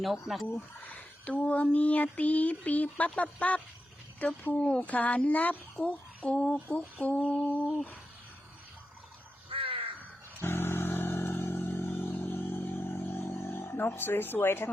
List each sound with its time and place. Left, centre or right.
0.0 s speech: centre
0.4 s speech: left
4.8 s speech: left
10.4 s vehicle: left